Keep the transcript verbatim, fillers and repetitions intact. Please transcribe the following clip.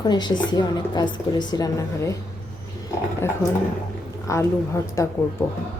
এখন এসেছি, অনেক কাজ করেছি রান্নাঘরে। এখন আলু ভর্তা করব।